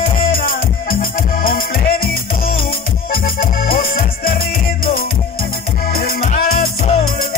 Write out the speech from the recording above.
Con plenitud, goza este ritmo del mar azul.